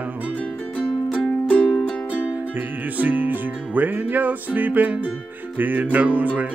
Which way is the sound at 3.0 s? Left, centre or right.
Right.